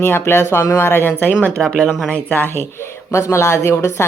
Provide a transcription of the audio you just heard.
आपल्या स्वामी महाराजांचाही मंत्र आपल्याला म्हणायचा आहे. बस, मला आज एवढंच सांग.